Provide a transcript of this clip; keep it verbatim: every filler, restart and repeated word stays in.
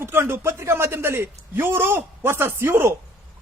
ಕುತ್ಕೊಂಡು ಪತ್ರಿಕಾ ಮಾಧ್ಯಮದಲ್ಲಿ ಇವರು ವರ್ಸಸ್ ಇವರು.